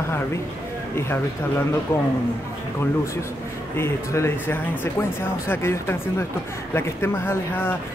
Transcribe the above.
Harry y Harry está hablando con Lucius y entonces le dice, ah, en secuencia, o sea que ellos están haciendo esto, la que esté más alejada.